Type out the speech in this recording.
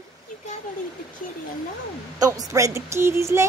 You gotta leave the kitty alone. Don't spread the kitty's leg.